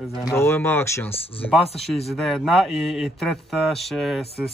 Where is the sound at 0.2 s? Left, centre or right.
Centre.